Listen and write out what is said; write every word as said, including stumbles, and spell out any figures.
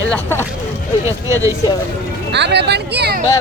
એટલે તે જઈશે હવે. આપણે પણ ક્યાં?